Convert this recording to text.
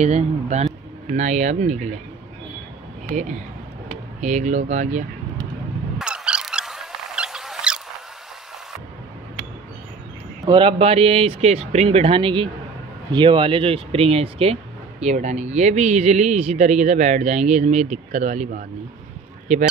बंद ना, ये अब निकले, ये एक लोग आ गया। और अब बारी है इसके स्प्रिंग बिठाने की। ये वाले जो स्प्रिंग है इसके, ये बिठाने, ये भी इजीली इसी तरीके से बैठ जाएंगे, इसमें दिक्कत वाली बात नहीं। ये।